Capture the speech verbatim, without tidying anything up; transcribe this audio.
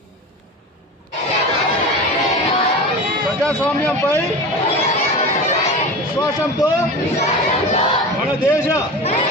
ప్రజాస్వామ్యంపై విశ్వాసంతో మన దేశ.